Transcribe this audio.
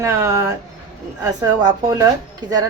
असं वाफवलं की जरा.